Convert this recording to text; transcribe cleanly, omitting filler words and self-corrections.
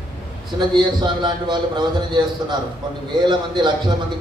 చిన్నజీయర్ స్వామి లాంటి వాళ్ళు ప్రవచనం చేస్తున్నారు. కొన్ని వేల మంది, లక్షల మంది.